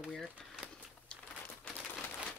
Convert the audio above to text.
Weird.